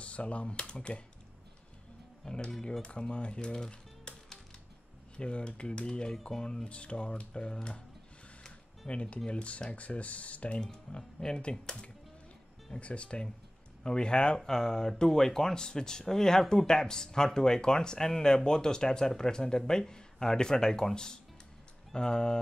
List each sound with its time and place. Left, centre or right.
0.0 s speech: left
2.2 s speech: left
4.1 s music: left
5.1 s speech: left
6.7 s speech: left
10.6 s speech: centre
12.7 s speech: left